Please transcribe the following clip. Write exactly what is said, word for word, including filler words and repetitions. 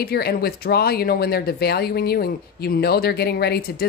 And withdraw, you know, when they're devaluing you and you know they're getting ready to